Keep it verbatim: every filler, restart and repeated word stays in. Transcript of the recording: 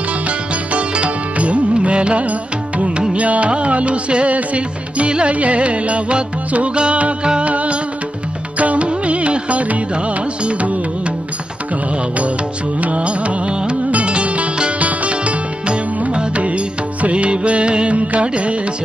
ఎమ్మెల పుణ్యాలు చేసి ఇలయేల వచ్చుగాక కమ్మి హరిదాసుడు కావచ్చునా. నెమ్మది శ్రీ వెంకటేశ.